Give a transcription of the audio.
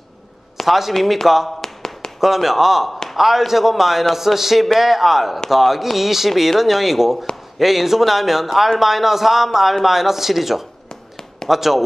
42입니까? 그러면 r제곱 마이너스 10의 r 더하기 21은 0이고 얘 인수분해하면 r-3, r-7이죠. 맞죠?